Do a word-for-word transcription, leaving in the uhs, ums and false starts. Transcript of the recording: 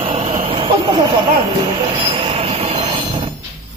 Posso passar na sua casa?